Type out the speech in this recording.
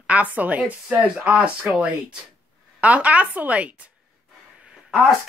Oscillate. It says oscillate. Oscillate.